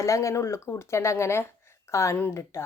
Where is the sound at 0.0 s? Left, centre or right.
Left.